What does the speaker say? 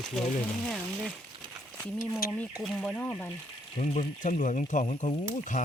สวยเลย งามเลย สิมีหมู่มีกลุ่มบ่น้อบัดนี้ เบิ่ง เบิ่ง สำรวจเบิ่งท้องเพิ่นเขา อู้ ขา